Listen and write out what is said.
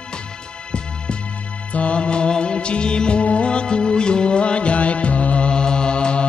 Txoj hmoo tsis muaj kuv yuav ncaim koj.